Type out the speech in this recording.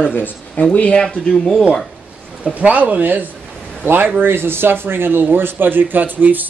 Of this, and we have to do more. The problem is libraries are suffering under the worst budget cuts we've seen.